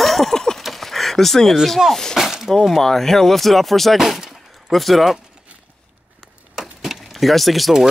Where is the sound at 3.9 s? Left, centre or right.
Centre.